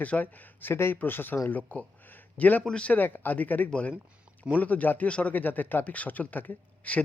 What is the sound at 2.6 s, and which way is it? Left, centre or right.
Speech, centre.